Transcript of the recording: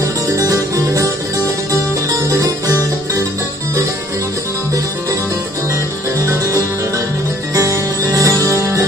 (no speech)